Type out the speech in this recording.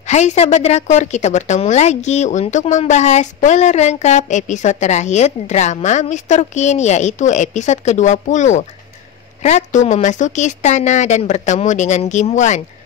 Hai sahabat drakor, kita bertemu lagi untuk membahas spoiler lengkap episode terakhir drama Mr. Queen, yaitu episode ke-20. Ratu memasuki istana dan bertemu dengan Gimwan.